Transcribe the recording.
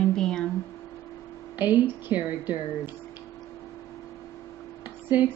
p.m. 8 characters. 6.